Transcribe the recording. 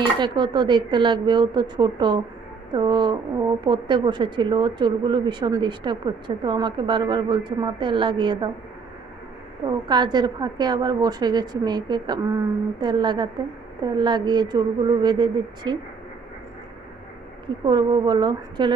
মেয়েটাকেও তো দেখতে লাগবে, ও তো ছোট। তো ও পড়তে বসেছিল, ও চুলগুলো ভীষণ ডিস্টার্ব করছে, তো আমাকে বারবার বলছে মা তেল লাগিয়ে দাও। তো কাজের ফাঁকে আবার বসে গেছি মেয়েকে তেল লাগাতে। তেল লাগিয়ে চুলগুলো বেঁধে দিচ্ছি। কি করব বলো, ছেলে।